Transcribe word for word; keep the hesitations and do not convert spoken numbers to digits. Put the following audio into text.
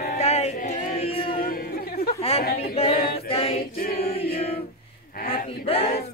Birthday to you. Happy birthday to you. Happy birthday.